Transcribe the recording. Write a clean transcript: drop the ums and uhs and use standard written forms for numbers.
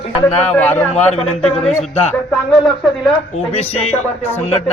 त्यांना वारंवार विनंती करून सुद्धा चांगलं लक्ष दिलं. ओबीसी संघटना.